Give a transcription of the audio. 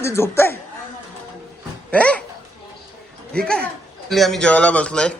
झोपताय हे? हे काय, आम्ही जेवायला बसलोय.